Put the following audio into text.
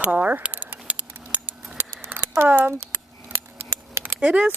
Car. It is